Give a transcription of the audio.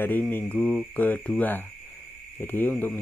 Dari minggu kedua. Jadi untuk